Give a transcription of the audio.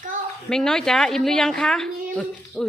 เมงน้อยจ๋าอิ่มหรือยังคะ